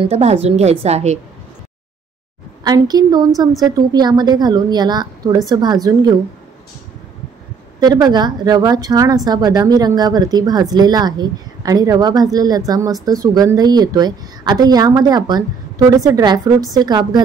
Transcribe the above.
भाजून घ्यायचं आहे. आणखीन 2 चमचे तूप यामध्ये घालून याला थोडंसं भाजून घेऊ. तर बघा, रवा छान असा बदामी रंगावरती भाजलेला आहे आणि रवा भाजलेल्याचा मस्त सुगंधही येतोय. आता यामध्ये आपण थोडेसे ड्रायफ्रुट्सचे काप.